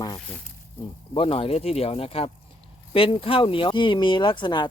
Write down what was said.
มากนะ บ่หน่อยเลยทีเดียวนะครับ เป็นข้าวเหนียวที่มีลักษณะ